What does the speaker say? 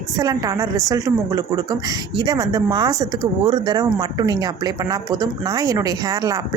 எக்ஸலண்ட்டான ரிசல்ட்டும் உங்களுக்கு கொடுக்கும். இதை வந்து மாதத்துக்கு ஒரு தடவை மட்டும் நீங்கள் அப்ளை பண்ணால் போதும். நான் என்னுடைய ஹேரில் அப்ளை